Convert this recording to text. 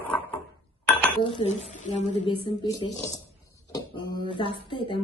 Friends, यामध्ये बेसन पीठ आहे, जास्त आहे. त्यामुळे.